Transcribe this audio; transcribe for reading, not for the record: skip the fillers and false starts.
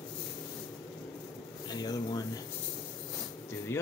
And the other one through the